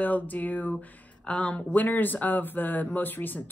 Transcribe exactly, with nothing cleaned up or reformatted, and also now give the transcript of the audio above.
Will do um, winners of the most recent